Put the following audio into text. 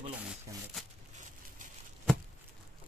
होंगे इसके अंदर।